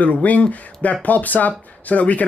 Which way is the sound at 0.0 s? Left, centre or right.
Left.